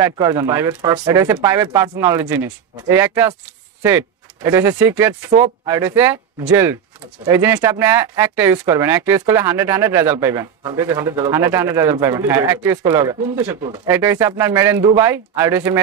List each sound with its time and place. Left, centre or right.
0.0 s speech: centre